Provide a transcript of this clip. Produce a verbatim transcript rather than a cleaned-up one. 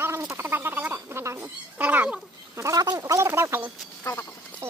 तो बात बात।